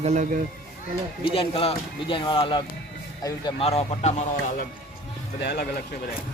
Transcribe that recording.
અલગ. Design colour, design વાળા અલગ, આવી રીતે મારવા પટ્ટા મારવા વાળા અલગ, બધા અલગ અલગ છે બધા.